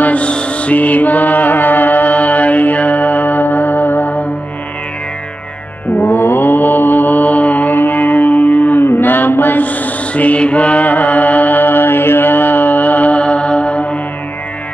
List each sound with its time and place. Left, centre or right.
0.0 s mantra: left
5.9 s mantra: left
8.8 s mantra: left